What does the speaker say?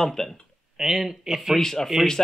Something. And a free